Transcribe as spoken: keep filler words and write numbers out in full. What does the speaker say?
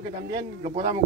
Que también lo podamos.